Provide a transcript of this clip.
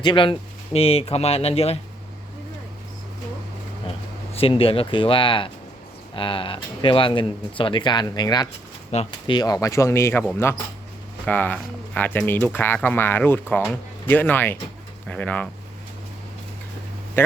จิ๊บเรามีเข้ามานั้นเยอะไหม สิ้นเดือนก็คือว่า เรียกว่าเงินสวัสดิการแห่งรัฐเนาะที่ออกมาช่วงนี้ครับผมเนาะ ก็อาจจะมีลูกค้าเข้ามารูดของเยอะหน่อยนะพี่น้อง แต่